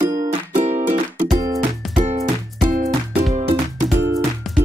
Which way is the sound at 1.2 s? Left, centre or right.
Centre.